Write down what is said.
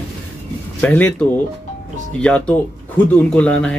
पहले तो या तो खुद उनको लाना है।